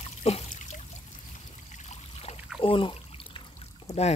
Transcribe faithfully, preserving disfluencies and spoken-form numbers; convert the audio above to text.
โอ้โน พอได้